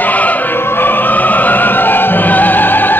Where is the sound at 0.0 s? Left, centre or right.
Left.